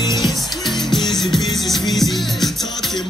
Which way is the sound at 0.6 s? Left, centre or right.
Centre.